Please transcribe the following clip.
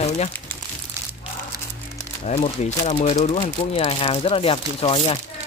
Nhá. Đấy, một vỉ sẽ là 10 đôi đũa Hàn Quốc như này, hàng rất là đẹp xịn sò như này.